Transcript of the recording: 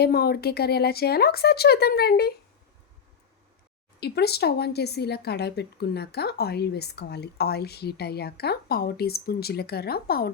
మామిడికాయ కర్రీ ఎలా చేయాలో ఒకసారి చూద్దాం రండి. ఇప్పుడు స్టవ్ ఆన్ చేసి ఇలా కడాయి పెట్టుకున్నాక ఆయిల్ వేసుకోవాలి. ఆయిల్ హీట్ అయ్యాక పావు టీ స్పూన్ జీలకర్ర, పావు